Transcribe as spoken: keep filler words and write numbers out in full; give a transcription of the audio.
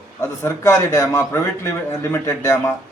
ಅದು ಸರ್ಕಾರಿ dam, private limited dam.